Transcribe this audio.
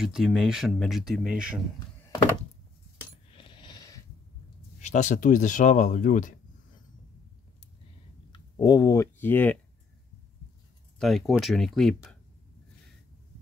Međutimation, međutimation. Šta se tu izdešavalo, ljudi? Ovo je taj kočioni klip.